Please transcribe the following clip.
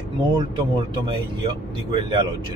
Molto molto meglio di quelle alogene.